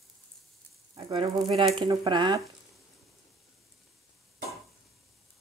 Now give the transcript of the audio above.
Agora eu vou virar aqui no prato.